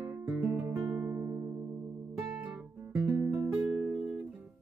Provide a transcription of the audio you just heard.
(no speech)